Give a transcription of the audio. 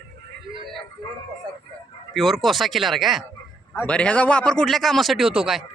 Pure कोसा खिलार काय? बरं, ह्याचा वापर कुठल्या कामासाठी होतो काय?